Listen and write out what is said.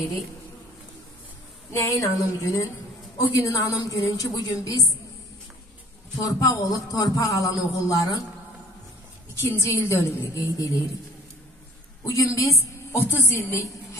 Nəyin anım günün? O günün anım günün ki, bugün biz torpaq olub torpaq alan oğulların ikinci il dönümünü qeyd edirik. Bugün biz 30 illik.